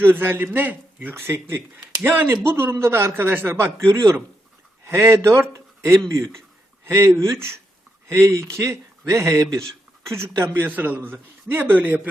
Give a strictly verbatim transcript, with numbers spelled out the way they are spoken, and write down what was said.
Özelliğim ne? Yükseklik. Yani bu durumda da arkadaşlar bak görüyorum. H dört en büyük. H üç, H iki ve H bir. Küçükten büyüğe sıralamamızı. Niye böyle yapıyorum?